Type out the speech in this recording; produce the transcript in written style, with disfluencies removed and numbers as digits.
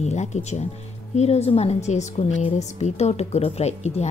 Neela kitchen. ఈరోజు మనం చేసుకునే రెసిపీ తోటకూర ఫ్రై. ఇది.